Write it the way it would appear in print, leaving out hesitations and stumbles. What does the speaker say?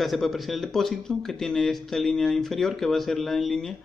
Acá se puede apreciar el depósito que tiene esta línea inferior que va a ser la línea.